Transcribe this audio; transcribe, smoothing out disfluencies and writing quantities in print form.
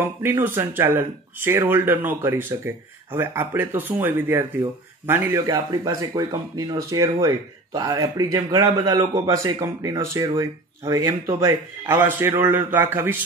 કંપનીનું સંચાલન share holder ન કરી શકે. હવે આપણે તો શું હોય વિદ્યાર્થીઓ, માની લ્યો કે આપણી પાસે કોઈ કંપનીનો શેર હોય તો આપણી જેમ ઘણા બધા લોકો પાસે કંપનીનો શેર હોય. હવે એમ તો ભાઈ આવા શેર હોલ્ડર તો આખા વિશ્વ